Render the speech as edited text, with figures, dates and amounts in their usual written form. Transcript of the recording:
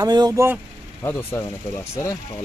Hamma yo'q bor. Va do'stlar, mana ko'ryapsizlar.